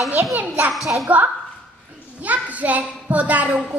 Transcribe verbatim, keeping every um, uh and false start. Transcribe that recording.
Nie wiem dlaczego. Jakże podarunku.